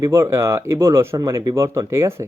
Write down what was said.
Evolution মানে বিবর্তন, ঠিক আছে?